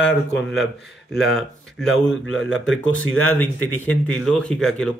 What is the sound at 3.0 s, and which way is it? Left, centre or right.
Speech, left.